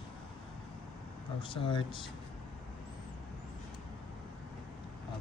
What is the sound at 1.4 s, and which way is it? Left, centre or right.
Speech, centre.